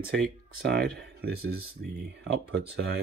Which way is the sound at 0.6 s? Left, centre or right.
Right.